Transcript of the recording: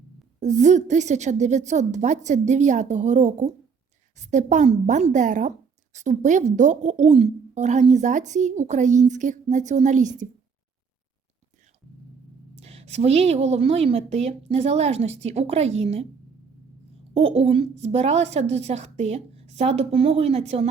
З 1929 року Степан Бандера вступив до ОУН – Організації українських націоналістів. Своєї головної мети – незалежності України ОУН збиралася досягти за допомогою національної.